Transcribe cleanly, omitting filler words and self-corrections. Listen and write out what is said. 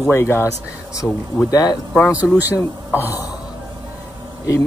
Away, guys. So with that brine solution, oh, it